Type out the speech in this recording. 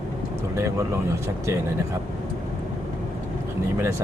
ตัวเลขลดลงอย่างชัดเจนเลยนะครับ อันนี้ไม่ได้ใส่